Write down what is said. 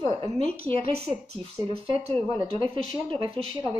mais qui est réceptif. C'est le fait, voilà, de réfléchir avec